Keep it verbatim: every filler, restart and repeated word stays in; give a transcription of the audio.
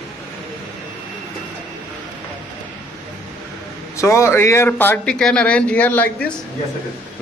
So here party can arrange here like this? Yes, it is.